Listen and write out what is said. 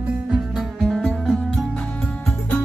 (no speech)